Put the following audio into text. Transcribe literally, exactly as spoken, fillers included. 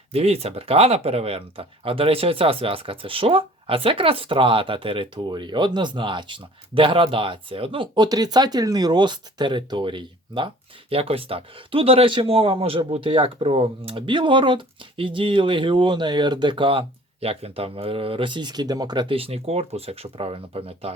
Дивіться, Беркана перевернута. А до речі, оця зв'язка — це що? А це якраз втрата території, однозначно. Деградація. Ну, отрицательный рост території. Да? Якось так. Тут, до речі, мова може бути як про Білгород і дії Легіона і Р Д К, як він там, е, Російський демократичний корпус, якщо правильно пам'ятаю.